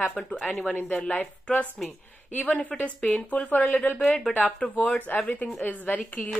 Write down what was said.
Happen to anyone in their life. Trust me, even if it is painful for a little bit, but afterwards everything is very clear.